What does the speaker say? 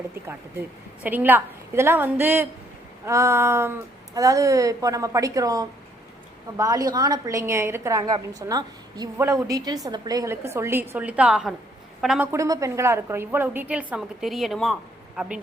காட்டுது. சரிங்களா? இதெல்லாம் வந்து அதாவது இப்போ நம்ம படிக்கிறோம், பாலிகான பிள்ளைங்க இருக்கிறாங்க அப்படின்னு சொன்னால் இவ்வளவு டீட்டெயில்ஸ் அந்த பிள்ளைகளுக்கு சொல்லித்தான் ஆகணும். இப்போ நம்ம குடும்ப பெண்களாக இருக்கிறோம், இவ்வளவு டீட்டெயில்ஸ் நமக்கு தெரியணுமா அப்படின்னு.